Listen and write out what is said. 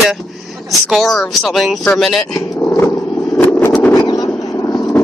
A score or something for a minute.